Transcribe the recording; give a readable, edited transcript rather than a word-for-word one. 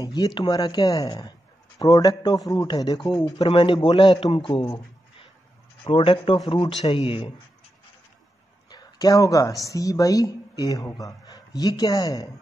ये तुम्हारा क्या है? Product of root है। देखो ऊपर मैंने बोला है तुमको, product of roots है ये। क्या होगा? सी बाई ए होगा। ये क्या है?